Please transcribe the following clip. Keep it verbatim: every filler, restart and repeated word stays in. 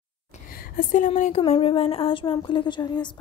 अस्सलाम वालेकुम एवरीवन, आज मैं आपको लेकर जा रही हूँ।